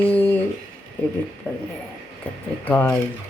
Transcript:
எப்படி பாருங்க கத்திரிக்காய்.